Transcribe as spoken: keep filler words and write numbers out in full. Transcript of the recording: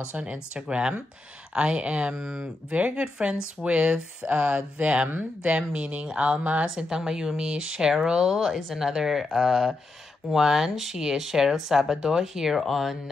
Also on Instagram. I am very good friends with uh, them, them meaning Alma, Sintang Mayumi, Cheryl is another uh, one. She is Cheryl Sabado here on.